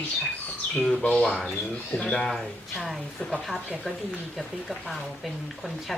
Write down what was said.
ค่ะ คือเบาหวานคุมได้ ใช่ สุขภาพแกก็ดีกระปรี้กระเปร่าเป็นคนฉ